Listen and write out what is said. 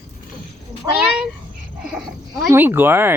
Ayan. Oh my God.